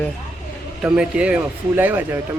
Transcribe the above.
ટમેટી આવી, એમાં ફૂલ આવ્યા છે. હવે.